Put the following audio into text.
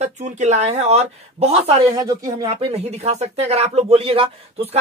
तक चुन के लाए हैं और बहुत सारे हैं जो कि हम यहाँ पे नहीं दिखा सकते। अगर आप लोग बोलिएगा तो उसका।